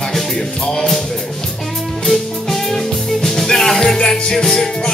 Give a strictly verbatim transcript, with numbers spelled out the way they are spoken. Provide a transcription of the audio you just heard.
I could be a tall beggar. Then I heard that gypsy.